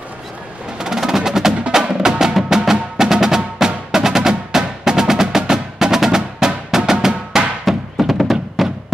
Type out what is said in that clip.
(no speech)